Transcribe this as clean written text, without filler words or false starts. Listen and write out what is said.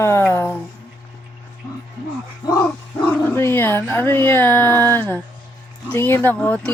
Ano yan? Ano yan? Tingin ako.